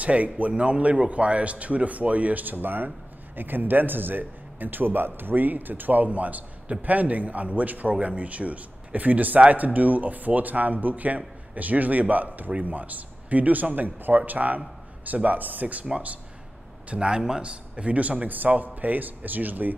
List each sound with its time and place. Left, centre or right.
0.0 s a man's voice: right
16.9 s a man's voice: right